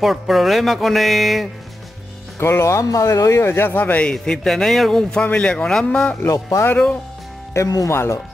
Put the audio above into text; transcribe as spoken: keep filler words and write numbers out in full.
Por problema con el, con los asmas de los hijos, ya sabéis, si tenéis algún familia con asma, los pájaros es muy malo.